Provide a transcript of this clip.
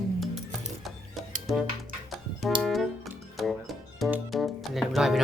เรียบร้อยพี่น้อง.